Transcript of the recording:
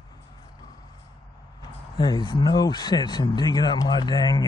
There's no sense in digging up my dang